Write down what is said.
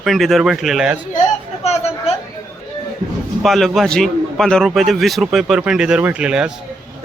पेंडी दर भेटलेला आहे आज. पालक भाजी 15 रुपये ते 20 रुपये पर पेंडी दर भेटलेला आहे आज.